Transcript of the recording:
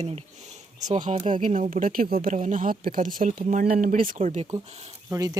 ನೋಡಿ. ಸೊ ಹಾಗಾಗಿ ನಾವು ಬುಡಕ್ಕೆ ಗೊಬ್ಬರವನ್ನು ಹಾಕಬೇಕು. ಅದು ಸ್ವಲ್ಪ ಮಣ್ಣನ್ನು ಬಿಡಿಸ್ಕೊಳ್ಬೇಕು ನೋಡಿ.